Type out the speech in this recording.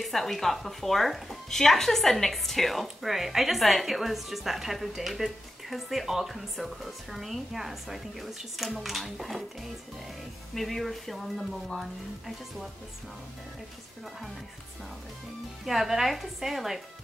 That we got before. She actually said NYX too. Right. I just think it was just that type of day, but because they all come so close for me. Yeah, so I think it was just a Milani kind of day today. Maybe you were feeling the Milani. I just love the smell of it. I just forgot how nice it smelled, I think. Yeah, but I have to say, like,